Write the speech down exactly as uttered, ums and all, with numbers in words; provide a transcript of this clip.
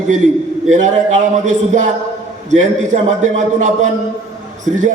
केली. येणाऱ्या काळामध्ये सुद्धा जयंतीच्या माध्यमातून आपण सृजन.